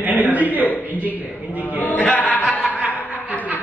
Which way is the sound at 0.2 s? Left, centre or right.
Right.